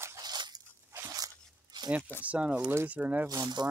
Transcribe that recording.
Infant son of Luther and Evelyn Brown.